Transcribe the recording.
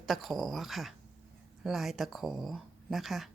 ตะขอค่ะ ลายตะขอนะคะ